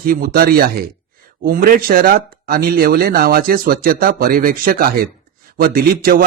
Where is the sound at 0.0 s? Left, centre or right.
Right.